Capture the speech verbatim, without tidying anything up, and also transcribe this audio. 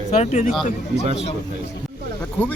Sir, একটু এদিক থেকে। খুবই।